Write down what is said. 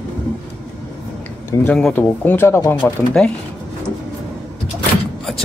냉장고도 뭐 공짜라고 한 것 같던데?